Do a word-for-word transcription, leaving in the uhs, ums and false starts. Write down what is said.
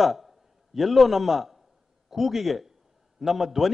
ಎಲ್ಲೋ ನಮ್ಮ ಕೂಗಿಗೆ, ನಮ್ಮ ಧ್ವನಿ.